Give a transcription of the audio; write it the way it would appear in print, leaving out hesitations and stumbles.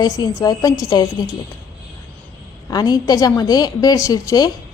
Inch by 45 घेतलेत आणि त्याच्यामध्ये बेडशीटचे.